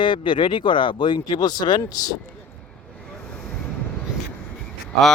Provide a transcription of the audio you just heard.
Ready করা Boeing 777।